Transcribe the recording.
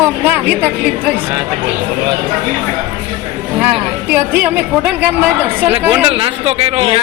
અમને આવી તકલીફ થઈ છે. હા, ત્યાંથી અમે ખોડલ ગામના દર્શન એટલે ગોંડલ નાસ્તો કર્યો.